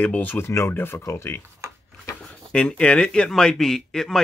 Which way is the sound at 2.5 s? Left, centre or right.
Centre.